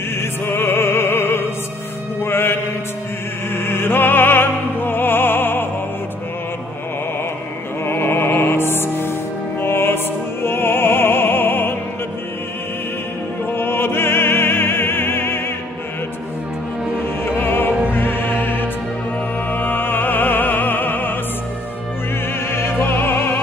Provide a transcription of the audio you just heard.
Jesus went in and out among us, must one be ordained to be a witness.